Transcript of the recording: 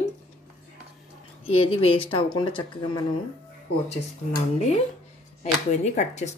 ఏది వేస్ట్ అవ్వకుండా చక్కగా మనం పోర్ చేసుకుందామండి. అయిపోయింది, కట్ చేసుకుందాం.